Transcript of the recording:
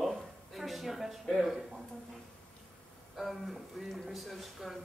First year bachelor. Yeah, okay. 1.1. We research called.